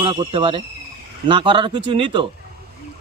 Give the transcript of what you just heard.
করতে পারে, না করার কিছু নেই তো।